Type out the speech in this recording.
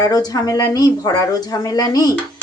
ঝামেলা নেই, ভরারও ঝামেলা নেই।